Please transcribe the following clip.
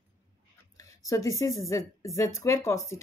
So this is z square cos theta.